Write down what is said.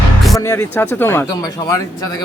নেওয়ার ইচ্ছা আছে তোমার? একদম ভাই, সবার ইচ্ছা থাকে।